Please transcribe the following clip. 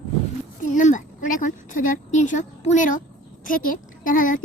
3 নম্বর, আমরা এখন 6315 থেকে 4000।